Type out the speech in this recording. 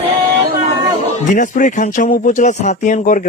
দিনাজপুরের খানসামা উপজেলা ছাতিয়ানগড়।